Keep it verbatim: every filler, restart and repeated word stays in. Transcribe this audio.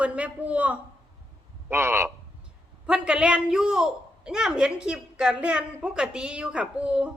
พิ่นแม่ปู่ เออ เพิ่นก็แล่นอยู่ยามเห็นคลิปก็แล่นปกติอยู่ค่ะปู่